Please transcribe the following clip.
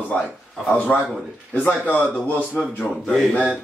I was rocking with it. It's like the Will Smith joint. Yeah. Man.